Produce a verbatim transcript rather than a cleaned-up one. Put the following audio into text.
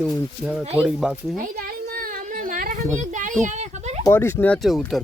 ઊંચી હવે થોડીક બાકી છે. તું પડીશ, નીચે ઉતર.